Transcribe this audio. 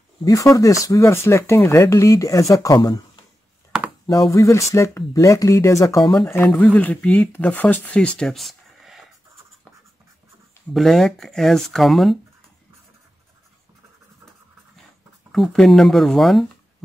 Before this, we were selecting red lead as a common. Now we will select black lead as a common and we will repeat the first three steps. Black as common to pin number 1.